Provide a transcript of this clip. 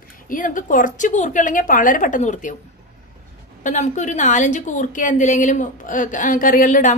ഇനി നമുക്ക് കുറച്ച് കൂർക്കയുള്ളെങ്കിൽ വളരെ പെട്ടെന്ന് വൃത്തിയാവും. അപ്പം നമുക്കൊരു 4-5 കൂർക്ക എന്തിലെങ്കിലും കറികളിൽ ഇടാൻ.